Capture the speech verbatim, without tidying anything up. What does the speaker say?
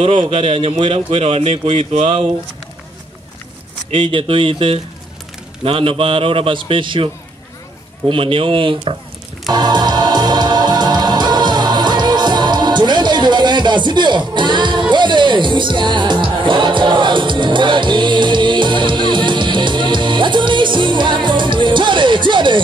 Oro kare nyamwira nkwira wane kuitwa au ije tuite na navara ura ba special kumania u. Tunaenda hivi wanaenda, si ndio? Twende. Twende, twende.